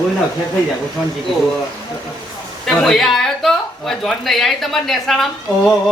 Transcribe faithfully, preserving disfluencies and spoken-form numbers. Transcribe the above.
કોઈના અક્ષર થઈ જાય, શાંતિ કીધું. તે હું અહીંયા આવ્યો તો ઓય જોન નહીં આવી તમારે નેસાણામ. ઓહો.